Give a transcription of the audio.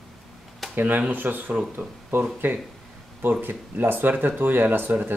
Que no hay muchos frutos. ¿Por qué? Porque la suerte tuya es la suerte.